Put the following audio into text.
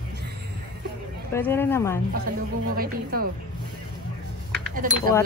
Pwede rin naman. Pasalubong mo kay Tito. Ito, Tito. What?